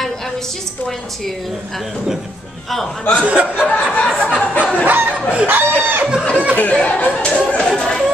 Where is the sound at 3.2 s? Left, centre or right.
Right.